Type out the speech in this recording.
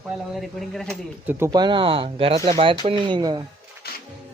Recording करायसाठी. तर तू पण ना घरातल्या बाहेर पण नाही निघ.